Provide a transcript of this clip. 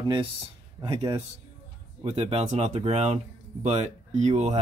I guess, with it bouncing off the ground, but you will